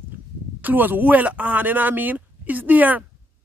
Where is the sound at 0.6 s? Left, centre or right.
Right.